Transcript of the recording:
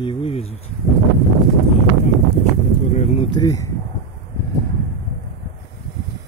Не вывезут. А там куча, которая внутри.